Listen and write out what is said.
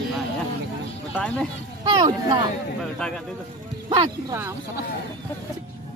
उठाए में। उठा कर दे।